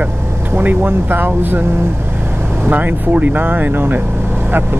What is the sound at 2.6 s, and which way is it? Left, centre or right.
Speech, right.